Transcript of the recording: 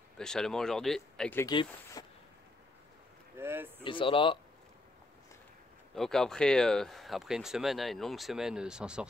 Pêche à l'aimant aujourd'hui avec l'équipe. Yes. Ils sont là. Donc après une semaine, hein, une longue semaine sans sortir.